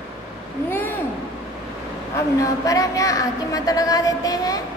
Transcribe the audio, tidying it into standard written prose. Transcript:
न। अब न पर हम यहाँ आ की मात्रा लगा देते हैं।